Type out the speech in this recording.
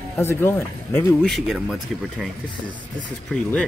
How's it going? Maybe we should get a mudskipper tank. This is pretty lit.